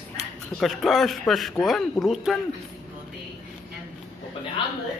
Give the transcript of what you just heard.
Kaskas, paskuan, pulutan. Amo.